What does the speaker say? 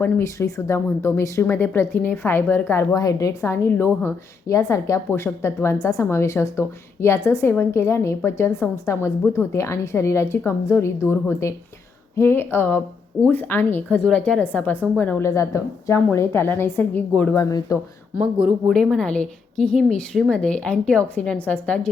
आपण मिश्रीसुद्धा म्हणतो. मिश्रीमध्ये प्रथिने, फायबर, कार्बोहायड्रेट्स आणि लोह यासारख्या पोषक तत्वांचा समावेश असतो. याचं सेवन केल्याने पचनसंस्था मजबूत होते आणि शरीराची कमजोरी दूर होते. हे ऊस आणि खजुराच्या रसापासून बनवलं जातं, ज्यामुळे त्याला नैसर्गिक गोडवा मिळतो. मग गुरु पुढे म्हणाले की ही मिश्रीमध्ये अँटीऑक्सिडंट्स असतात, जे.